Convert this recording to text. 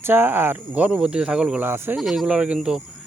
আর গর্ভবতী ছাগলগুলো আছে এইগুলোর কিন্তু।